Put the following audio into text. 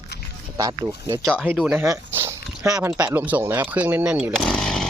สตาร์ทดู เดี๋ยวเจาะให้ดูนะฮะ5,800รวมส่งนะครับ เครื่องแน่น ๆ อยู่เลย